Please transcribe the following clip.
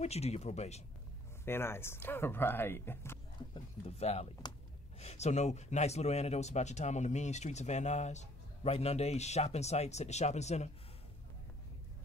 Where'd you do your probation? Van Nuys. Right. The Valley. So no nice little anecdotes about your time on the mean streets of Van Nuys? Writing underage shopping sites at the shopping center?